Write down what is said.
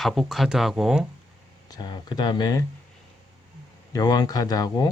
가부 카드하고, 자, 그 다음에 여왕 카드하고.